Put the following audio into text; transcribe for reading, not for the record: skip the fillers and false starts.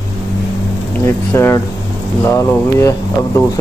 एक साइड लाल हो गई है, अब दूसरी।